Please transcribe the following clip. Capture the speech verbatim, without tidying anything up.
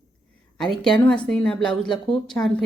आणि कॅनव्हासने ना ब्लाऊजला खूप छान.